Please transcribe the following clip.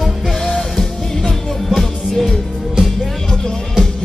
Még nem robbanok szét, még akar.